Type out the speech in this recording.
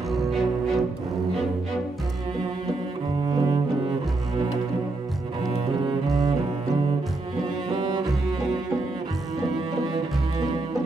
(no speech)